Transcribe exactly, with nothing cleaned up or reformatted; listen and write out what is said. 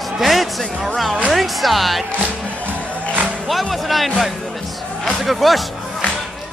Dancing around ringside. Why wasn't I invited to this? That's a good question.